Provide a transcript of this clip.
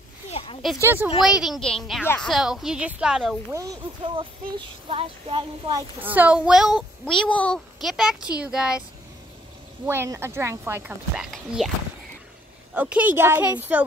Yeah. It's just a waiting game now. Yeah. So you just gotta wait until a fish slash dragonfly comes. So we will get back to you guys when a dragonfly comes back. Yeah. Okay, guys. Okay. So.